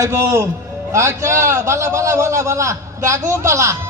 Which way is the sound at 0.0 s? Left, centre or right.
Right.